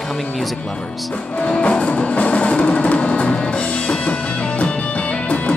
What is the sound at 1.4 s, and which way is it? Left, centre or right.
Music, centre.